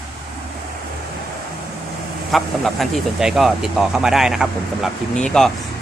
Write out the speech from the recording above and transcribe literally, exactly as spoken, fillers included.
ครับสำหรับท่านที่สนใจก็ติดต่อเข้ามาได้นะครับ ผมสำหรับคลิปนี้ก็